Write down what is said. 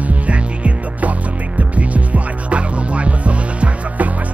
Landing in the park to make the pigeons fly. I don't know why, but some of the times I feel my.